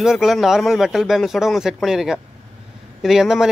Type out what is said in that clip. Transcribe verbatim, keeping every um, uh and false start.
Silver colour normal metal பேங்கிள்ஸோட உங்களுக்கு set பண்ணியிருக்கேன். இது எந்த மாதிரி.